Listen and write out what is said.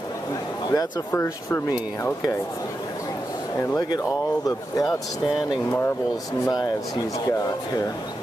That's a first for me. Okay. And look at all the outstanding marbles knives he's got here.